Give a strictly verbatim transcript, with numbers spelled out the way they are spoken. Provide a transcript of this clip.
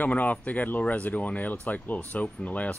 Coming off, they got a little residue on there. It looks like a little soap from the last.